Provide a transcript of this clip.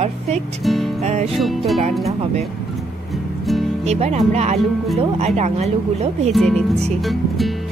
Perfect শুক্তো রান্না হবে। এবার আমরা আলুগুলো আর রাঙালুগুলো ভেজে নিচ্ছি।